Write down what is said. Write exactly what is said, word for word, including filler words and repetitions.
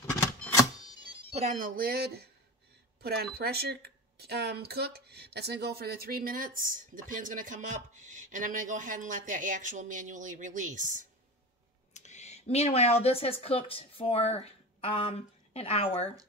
Put on the lid, put on pressure um, cook. That's gonna go for the three minutes. The pin's gonna come up, and I'm gonna go ahead and let that actual manually release. Meanwhile, this has cooked for um, an hour.